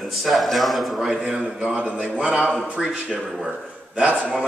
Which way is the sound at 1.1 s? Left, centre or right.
Centre.